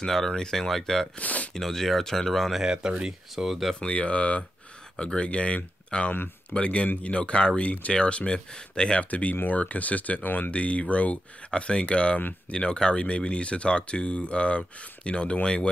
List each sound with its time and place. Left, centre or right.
0.0 s speech: centre
1.2 s speech: left
1.5 s speech: centre
2.6 s speech: right
3.4 s speech: centre
3.9 s speech: left
4.9 s speech: left
9.1 s speech: left